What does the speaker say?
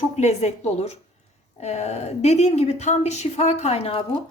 Çok lezzetli olur. Dediğim gibi tam bir şifa kaynağı bu.